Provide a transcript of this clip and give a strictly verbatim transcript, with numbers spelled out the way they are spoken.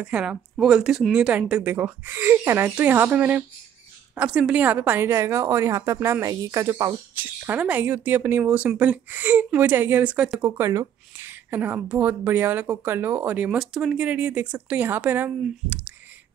है ना। वो गलती सुननी है तो एंड तक देखो, है ना। तो यहाँ पे मैंने अब सिंपली यहाँ पे पानी जाएगा और यहाँ पे अपना मैगी का जो पाउच था ना, मैगी होती है अपनी, वो सिंपल वो जाएगी। अब इसको अच्छा कुक कर लो, है ना, बहुत बढ़िया वाला कुक कर लो और ये मस्त बन के रेडी है, देख सकते हो। यहाँ पे ना।